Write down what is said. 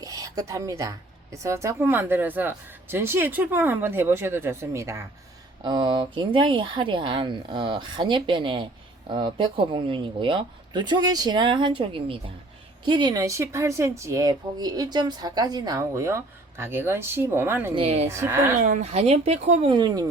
깨끗합니다. 그래서 작품 만들어서 전시에 출품 한번 해보셔도 좋습니다. 굉장히 화려한 한엽변의 백호복륜이고요. 두 촉의 신화 한 촉입니다. 길이는 18cm에 폭이 1.4까지 나오고요. 가격은 15만원입니다. 네, 10번은 한엽 백호복륜입니다.